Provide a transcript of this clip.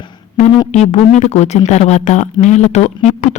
మనం ఈ భూమి మీదకు వచ్చిన తర్వాత నేలతో, నిప్పుతో.